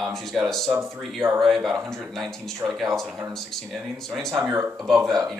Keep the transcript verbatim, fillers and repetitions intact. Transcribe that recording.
Um, she's got a sub three E R A, about a hundred nineteen strikeouts and a hundred sixteen innings. So anytime you're above that, you know,